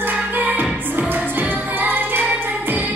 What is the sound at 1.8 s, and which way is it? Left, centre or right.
Music, right.